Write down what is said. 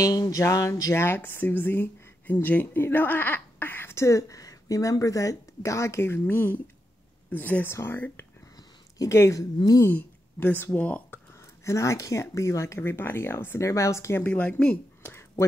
John, Jack, Susie, and Jane. You know, I have to remember that God gave me this heart. He gave me this walk. And I can't be like everybody else, and everybody else can't be like me.